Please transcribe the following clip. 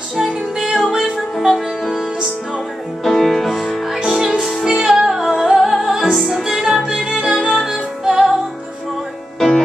I can be away from heaven's door. I can feel something happening I never felt before.